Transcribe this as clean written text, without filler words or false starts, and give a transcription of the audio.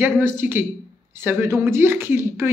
Diagnostiqué. Ça veut donc dire qu'il peut